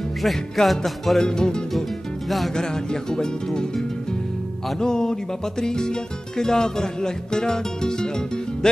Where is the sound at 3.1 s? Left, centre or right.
Centre.